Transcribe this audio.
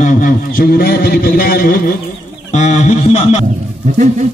So una tagitagaan og hikma. Okay?